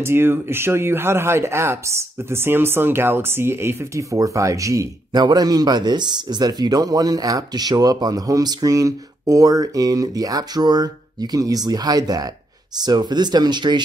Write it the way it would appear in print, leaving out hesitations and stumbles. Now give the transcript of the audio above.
Do is show you how to hide apps with the Samsung Galaxy A54 5G. Now, what I mean by this is that if you don't want an app to show up on the home screen or in the app drawer, you can easily hide that. So for this demonstration,